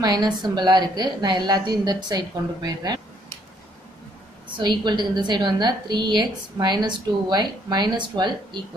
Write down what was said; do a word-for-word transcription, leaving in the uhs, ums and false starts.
Minus சிம்பலாக இருக்குது நான் எல்லாத்தையும் இந்த சைட் கொண்டு போயிடுறேன் so equal to இந்த சைடு வந்தால் three x minus two y minus twelve equal.